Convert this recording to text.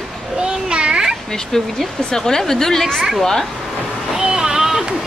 Mais je peux vous dire que ça relève de l'exploit.